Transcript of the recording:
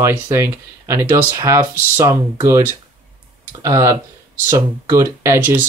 I think, and it does have some good edges.